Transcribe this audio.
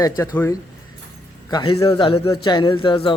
याच्यात होईल. काही जर झालं तर चॅनल तर.